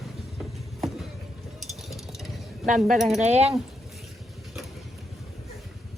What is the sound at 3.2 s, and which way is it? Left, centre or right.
Speech, right.